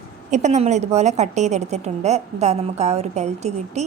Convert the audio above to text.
ഇപ്പം നമ്മൾ ഇതുപോലെ കട്ട് ചെയ്തെടുത്തിട്ടുണ്ട്. ഇതാ നമുക്ക് ആ ഒരു ബെൽറ്റ് കിട്ടി.